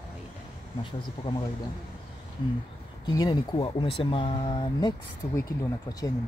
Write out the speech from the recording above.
Kawaida. Mashow zipo kama kawaida. Kingine ni kuwa umesema next week ndio unatuachia nyimbo.